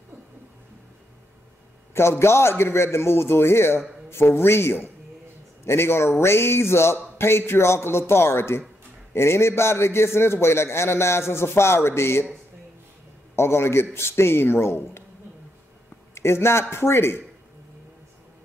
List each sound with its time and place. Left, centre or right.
2.0 s a man's voice: left
13.4 s a man's voice: left
16.2 s a man's voice: left